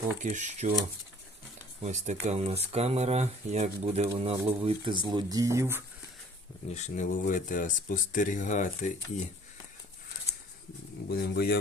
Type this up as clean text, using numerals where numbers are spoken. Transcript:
Поки що ось така у нас камера. Як буде вона ловити злодіїв? Ніж не ловити, а спостерігати, і будемо виявляти.